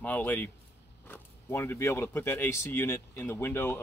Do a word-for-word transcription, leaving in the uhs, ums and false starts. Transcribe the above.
My old lady wanted to be able to put that A C unit in the window.